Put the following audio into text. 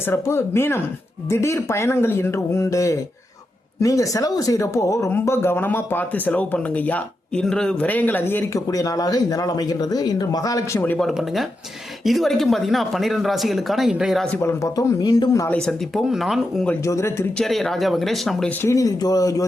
சிறப்பு. மீனம், திடீர் பயணங்கள் இன்று உண்டு. நீங்கள் செலவு செய்கிறப்போ ரொம்ப கவனமாக பார்த்து செலவு பண்ணுங்க ஐயா. இன்று விரயங்கள் அதிகரிக்கக்கூடிய நாளாக இந்த நாள் அமைகின்றது. இன்று மகாலட்சுமி வழிபாடு பண்ணுங்க. இது வரைக்கும் பார்த்தீங்கன்னா 12 ராசிகளுக்கான இன்றைய ராசி பலன் பார்த்தோம். மீண்டும் நாளை சந்திப்போம். நான் உங்கள் ஜோதிடர் திருச்சேறை ராஜா வெங்கடேஷ். நம்முடைய ஸ்ரீநிதி.